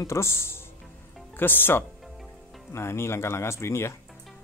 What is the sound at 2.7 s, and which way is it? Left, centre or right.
Speech, left.